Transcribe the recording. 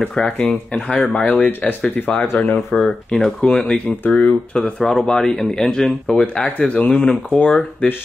To cracking, and higher mileage S55s are known for, you know, coolant leaking through to the throttle body and the engine. But with Active's aluminum core, this